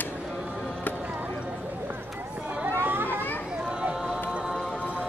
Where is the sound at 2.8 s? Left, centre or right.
Right.